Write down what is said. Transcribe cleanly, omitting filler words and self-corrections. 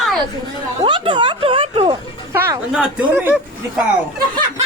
ওটো ওটো ওটো খাও। না, তুমি খাও।